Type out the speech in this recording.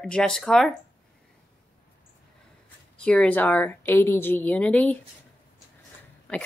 Jescar. Here is our ADG Unity. I